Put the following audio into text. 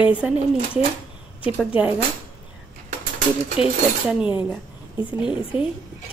बेसन है नीचे चिपक जाएगा, फिर टेस्ट अच्छा नहीं आएगा, इसलिए इसे।